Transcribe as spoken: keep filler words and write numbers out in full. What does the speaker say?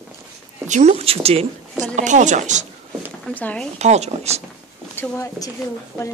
You know what you did. What did I do? Apologize. I'm sorry? Apologize. To what? To who? What?